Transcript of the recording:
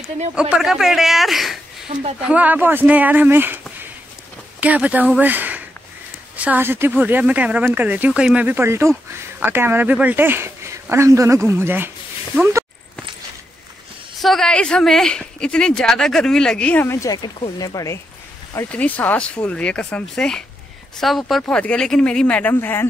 ऊपर का पेड़ है यार, वहाँ पहुँचने यार हमें क्या बताऊँ, बस सांस इतनी फूल रही है। अब मैं कैमरा बंद कर देती हूँ, कहीं मैं भी पलटूँ और कैमरा भी पलटे और हम दोनों गुम हो जाए। गुम तो। सो गाइस हमें इतनी ज़्यादा गर्मी लगी, हमें जैकेट खोलने पड़े और इतनी सांस फूल रही है कसम से। सब ऊपर पहुंच गए लेकिन मेरी मैडम बहन।